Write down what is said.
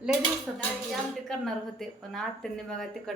लय दिवसात डाळीची आमटी करणार होते, पण आत्यांनी बघा तिखट.